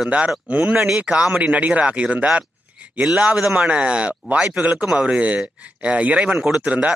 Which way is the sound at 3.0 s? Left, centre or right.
Centre.